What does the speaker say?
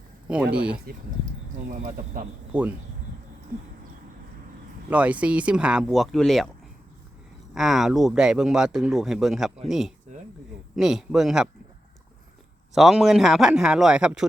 หูดี 150 นะ มาต่ำ พุ่น 145 บวกอยู่แล้ว รูปได้เบิ่ง บ่าวตึงลูบให้เบิ่งครับ นี่ นี่เบิ่งครับ 25,500 ครับ ชุด